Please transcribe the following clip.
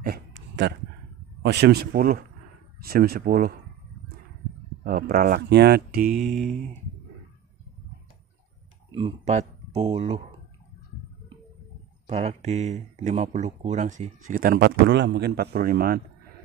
Bentar. Oh, SIM 10. SIM 10. Pralaknya di 40, pralak di 50 kurang sih, sekitar 40 lah, mungkin 45-an.